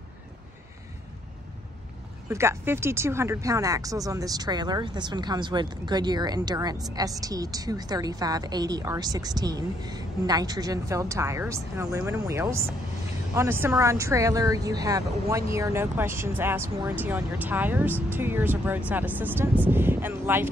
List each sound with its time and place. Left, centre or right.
2.2 s a woman's voice: centre